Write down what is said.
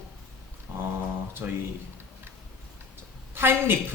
저희 Thymeleaf.